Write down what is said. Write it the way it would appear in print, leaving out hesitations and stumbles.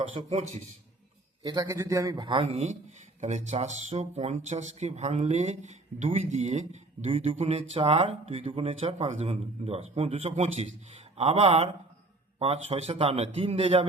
425। এটাকে যদি আমি ভাঙি, তাহলে 450কে ভাঙলে 2 দিয়ে, 2 দুগুণে 4, 2 দুগুণে 4, 5 দুগুণে 10, 225। আবার 5, 6, 7, 8, 9, 3 দিয়ে যাবে।